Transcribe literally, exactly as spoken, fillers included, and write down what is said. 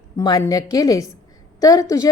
मान्य केलेस तर तुझ्या.